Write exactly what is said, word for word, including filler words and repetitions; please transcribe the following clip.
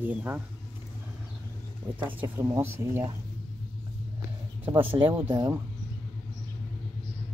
Ha? Uitați ce frumos e ea. Trebuie să le udăm.